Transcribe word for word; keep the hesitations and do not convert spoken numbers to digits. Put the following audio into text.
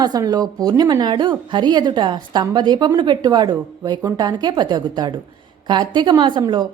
మాసంలో పూర్ణిమ నాడు హరి ఎదుట స్తంభదీపమును పెట్టువాడు వైకుంఠానికే పతగుతాడు. కార్తీక మాసంలో.